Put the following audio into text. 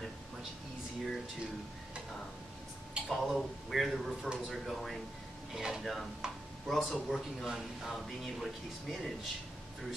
It much easier to follow where the referrals are going, and we're also working on being able to case manage through.